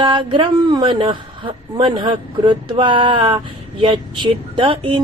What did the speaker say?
एकाग्रं मनः कृत्वा यच्चित्त.